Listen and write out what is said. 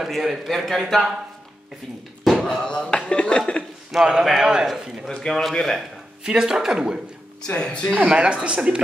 Bere, per carità, è finito. No, no, no, è alla fine. Rischiamo la birretta. Filastrocca 2. Sì. Ma è la stessa di prima.